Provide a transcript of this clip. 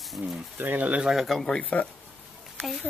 Do you reckon it looks like a concrete foot?